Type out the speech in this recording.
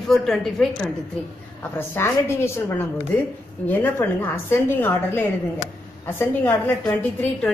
4, 25, 23. அப்புறம் standard deviation பண்ணும்போது நீங்கள் என்ன பண்ணுங்க, அசெண்டிங் ஆர்டரில் எழுதுங்க. அசெண்டிங் ஆர்டரில் 23.